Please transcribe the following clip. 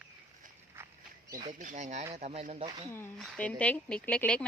เป็นเทคนิคง่ายๆนะทำให้น้นดกนะ เป็นเทคนิคเล็กๆ